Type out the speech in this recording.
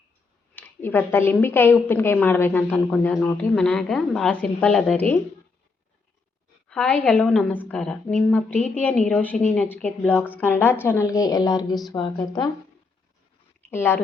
ಇವತ್ತು ಲಿಂಬಿಕಾಯಿ ಉಪ್ಪಿನಕಾಯಿ ಮಾಡ್ಬೇಕಂತ ಅಂದ್ಕೊಂಡೇವೆ ನೋಡಿರಿ ಮನ್ಯಾಗ. ಭಾಳ ಸಿಂಪಲ್ ಅದ ರೀ. ಹಾಯ್, ಹಲೋ, ನಮಸ್ಕಾರ. ನಿಮ್ಮ ಪ್ರೀತಿಯ ನಿರೋಶಿನಿ ನಚಿಕೇತ್ ಬ್ಲಾಗ್ಸ್ ಕನ್ನಡ ಚಾನಲ್ಗೆ ಎಲ್ಲರಿಗೂ ಸ್ವಾಗತ. ಎಲ್ಲರೂ.